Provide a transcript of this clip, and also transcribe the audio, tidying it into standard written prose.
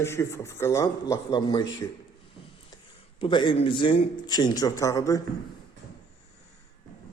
Şifrovkalan laklanma işi. Bu da evimizin ikinci otağıdır.